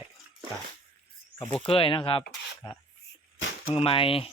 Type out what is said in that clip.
ก็บ่เคยนะครับก็ มือใหม่